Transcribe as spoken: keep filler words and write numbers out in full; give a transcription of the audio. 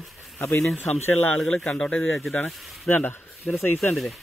അപ്പോൾ ഇനി സംശയമുള്ള ആളുകൾ കണ്ടോട്ടെ എന്ന് വിചാരിച്ചിട്ടാണ്. ഇത് കണ്ട, ഇതിന്റെ സൈസ് കണ്ടില്ലേ?